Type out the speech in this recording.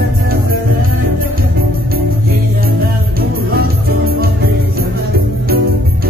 Elfelejtek, kényelmen mulattom a pénzemet.